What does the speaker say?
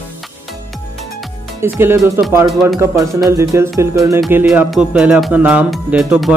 इसके लिए दोस्तों पार्ट 1 का personal details fill करने के लिए आपको पहले अपना नाम, date of birth.